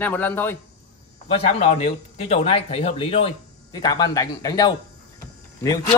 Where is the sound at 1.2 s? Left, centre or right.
Centre.